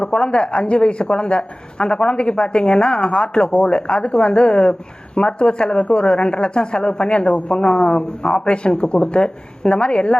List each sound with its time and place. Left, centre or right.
0.0 s a woman's voice: left